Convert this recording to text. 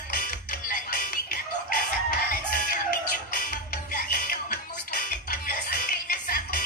Tutulan, di ka to kasatalan. Hapit yung mabangga, ikaw ang most wanted pangga. Kay nasa akong.